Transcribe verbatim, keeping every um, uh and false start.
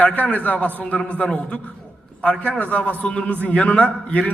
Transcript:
Erken rezervasyonlarımızdan olduk. Erken rezervasyonlarımızın yanına yerine.